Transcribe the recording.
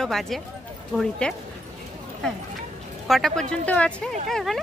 বাজে ঘড়িতে। হ্যাঁ, কটা পর্যন্ত আছে এটা এখানে?